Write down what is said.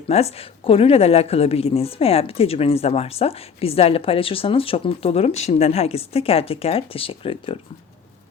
Etmez. Konuyla da alakalı bilginiz veya bir tecrübeniz de varsa bizlerle paylaşırsanız çok mutlu olurum. Şimdiden herkese teker teker teşekkür ediyorum.